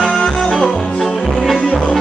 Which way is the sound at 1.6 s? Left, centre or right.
Left.